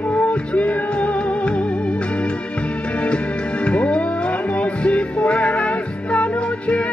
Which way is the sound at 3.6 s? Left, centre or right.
Left.